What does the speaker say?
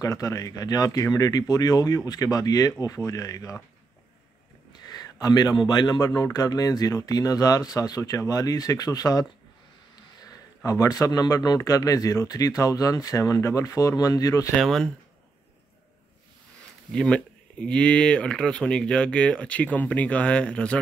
करता रहेगा। जहाँ आपकी ह्यूमिडिटी पूरी होगी उसके बाद ये ऑफ हो जाएगा। अब मेरा mobile number note कर लें, 037744107। आप WhatsApp number note कर लें, 03000744107। ये अल्ट्रासोनिक जग अच्छी कंपनी का है, रिजल्ट।